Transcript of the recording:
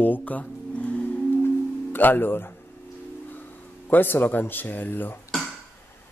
Bocca. Allora, questo lo cancello.